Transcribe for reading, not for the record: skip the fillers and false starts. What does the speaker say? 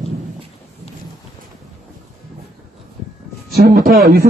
지금부터.